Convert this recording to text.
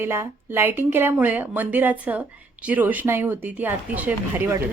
Lighting केल्यामुळे मंदिराचं जी रोषणाई होती ती अतिशय भारी वाटत.